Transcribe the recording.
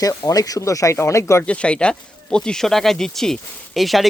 অনেক সুন্দর শাড়িটা, অনেক গর্জেস শাড়িটা 2500 টাকায় দিচ্ছি। এই শাড়ি।